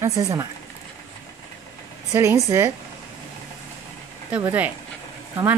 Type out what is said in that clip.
那吃什么？吃零食，对不对？妈妈。